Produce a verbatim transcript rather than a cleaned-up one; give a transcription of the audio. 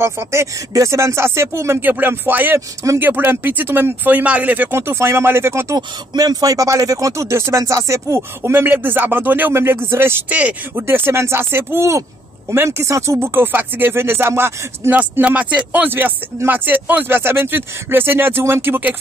Enfanter, deux semaines ça c'est pour, même qui est problème foyer, ou même qui est problème petit, ou même famille mari lever contre, famille maman lever contre, ou même famille papa lever contre, deux semaines ça c'est pour, ou même l'église abandonnée, ou même l'église rejetée, ou deux semaines ça c'est pour. Ou même qui sent tout bouquet fatigué, venez à moi, dans, dans Matthieu onze, verset, Matthieu onze, verset vingt-huit, le Seigneur dit, ou même qui bouquet.